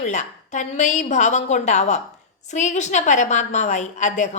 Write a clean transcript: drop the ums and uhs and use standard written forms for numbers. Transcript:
തന്മയീ ഭാവം കൊണ്ടാവാം ശ്രീകൃഷ്ണ പരമാത്മാവായി അദ്ദേഹം.